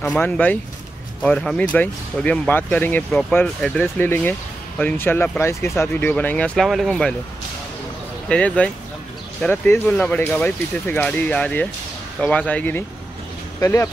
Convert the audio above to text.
अमान भाई और हमीद भाई। तो अभी हम बात करेंगे, प्रॉपर एड्रेस ले लेंगे और इंशाल्लाह प्राइस के साथ वीडियो बनाएंगे। अस्सलाम वालेकुम भाई लोग, खैरियत भाई? ज़रा तेज़ बोलना पड़ेगा भाई, पीछे से गाड़ी आ रही है तो आवाज़ आएगी नहीं। पहले।